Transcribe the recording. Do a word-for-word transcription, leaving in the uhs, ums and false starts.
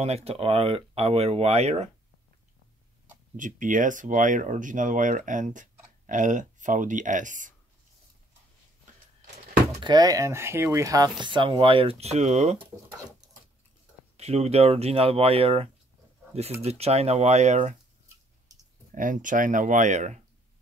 Connect our, our wire, G P S wire, original wire, and L V D S. Okay, and here we have some wire too. Plug the original wire. This is the China wire and China wire.